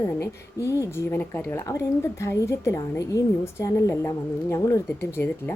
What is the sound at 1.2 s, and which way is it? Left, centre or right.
Speech, left.